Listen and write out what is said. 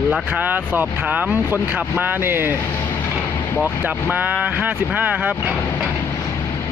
ราคาสอบถามคนขับมาเนี่ย บอกจับมา 55 ครับ